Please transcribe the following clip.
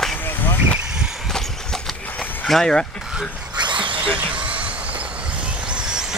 No, you're right.